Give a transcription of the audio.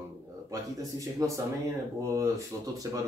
Platíte si všechno sami, nebo šlo to třeba